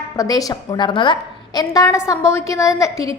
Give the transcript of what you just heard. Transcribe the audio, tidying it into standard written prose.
പ്രദേശം ഉണർന്നത്. എന്താണ് സംഭവിക്കുന്നതെന്ന്.